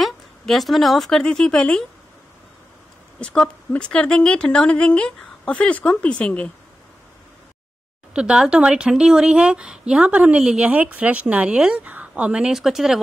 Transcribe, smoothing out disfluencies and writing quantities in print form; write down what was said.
Gas तो मैंने of कर दी थी पहले ही। इसको आप मिक्स कर देंगे, ठंडा होने देंगे और फिर इसको हम पीसेंगे। तो दाल तो हमारी ठंडी हो रही है। यहाँ पर हमने ले लिया है एक फ्रेश नारियल और मैंने इसको अच्छी तरह